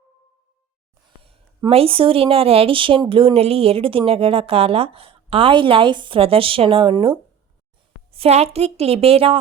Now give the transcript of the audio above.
ಮೈಸೂರಿನ ರ್ಯಾಡಿಸನ್ ಬ್ಲೂನಲ್ಲಿ 2 ದಿನಗಳ ಕಾಲ I life ಪ್ರದರ್ಶನವನ್ನು ಪ್ಯಾಟ್ರಿಕ್ ಲಿಬೇರಾ.